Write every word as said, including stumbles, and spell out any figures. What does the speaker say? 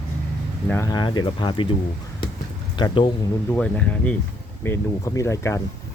นะฮะ เดี๋ยวเราพาไปดู กระด้งนุ่นด้วยนะฮะ นี่เมนูเขามีรายการ